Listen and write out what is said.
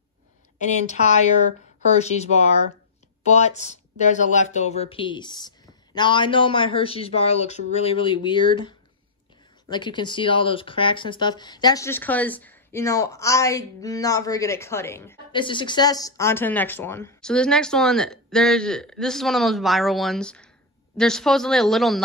An entire Hershey's bar, but there's a leftover piece. Now, I know my Hershey's bar looks really, really weird. Like, you can see all those cracks and stuff. That's just because, you know, I'm not very good at cutting. It's a success. On to the next one. So this next one, this is one of the most viral ones. There's supposedly a little